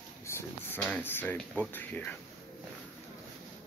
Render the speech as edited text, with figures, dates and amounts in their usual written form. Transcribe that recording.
You see the sign say boat here.